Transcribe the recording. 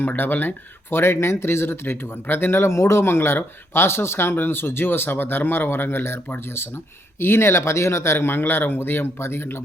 9948930321. ప్రతి నెల మూడో మంగళవారం పాస్టర్స్ కాన్ఫరెన్స్ ఉజ్జీవ సభ ధర్మారం వరంగల్ ఏర్పాటు చేస్తున్నాం. ఈ నెల 15వ తారీఖు మంగళవారం ఉదయం 10 గంటల.